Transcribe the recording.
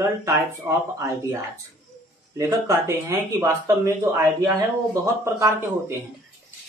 Types of ideas. लेखक कहते हैं कि वास्तव में जो आइडिया है वो बहुत प्रकार के होते हैं।